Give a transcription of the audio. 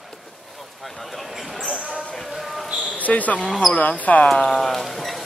45號兩份。